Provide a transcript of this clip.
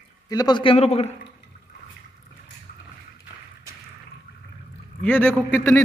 इले पास कैमरा पकड़। ये देखो कितनी।